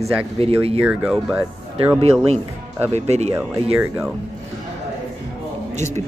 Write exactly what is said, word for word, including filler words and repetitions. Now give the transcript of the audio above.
Exact video a year ago, but there will be a link of a video a year ago. Just be